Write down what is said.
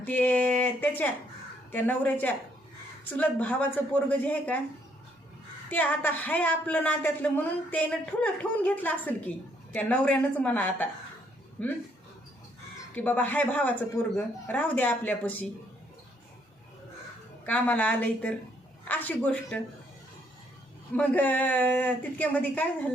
ते त्याच्या त्या नवऱ्याच्या चुलत भावाचं पोरगं जे आहे का, ते आता हाय आपलं नात्यातलं म्हणून त्यानं ठेवून घेतलं असेल की त्या नवऱ्यानंच म्हणा आता, हं? की बाबा हाय भावाचं पोरगं, राहू द्या आपल्यापाशी, कामाला आलंय तर, अशी गोष्ट. मग तितक्यामध्ये काय झालं?